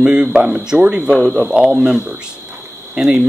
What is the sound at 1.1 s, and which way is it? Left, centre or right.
Speech, centre.